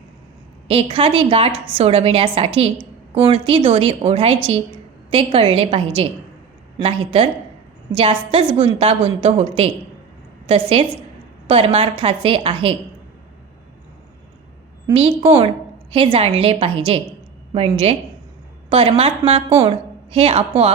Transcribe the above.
एखादी गाठ सोडविण्यासाठी कोणती दोरी ओढायची ते कळले पाहिजे, नाहीतर जास्तच गुंतागुंत होते. तसेच परमार्थाचे आहे. मी कोण हे जाणले पाहिजे, म्हणजे परमात्मा कोण हे आपोआप.